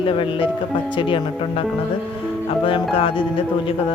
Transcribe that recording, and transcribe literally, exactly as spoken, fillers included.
വെള്ളരിക്ക പച്ചടിയാണ് കേട്ടോ ഉണ്ടാക്കുന്നത്. അപ്പോൾ നമുക്ക് ആദ്യം ഇതിന്റെ തൊലിയൊക്കെ.